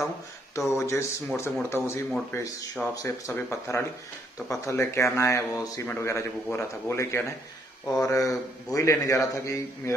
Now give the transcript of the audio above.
हूँ तो जिस मोड़ से मुड़ता हूँ उसी मोड़ पे शॉप से सभी पत्थर वाली, तो पत्थर लेके आना है, वो सीमेंट वगैरह जो हो रहा था वो लेके आना है। और वही लेने जा रहा था कि मेरा।